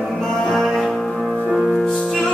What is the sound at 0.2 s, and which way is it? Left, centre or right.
Music, centre.